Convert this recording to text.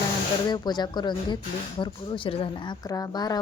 नंतर देवपूजा करून घेतली. भरपूर उशीर झाला, 11-12.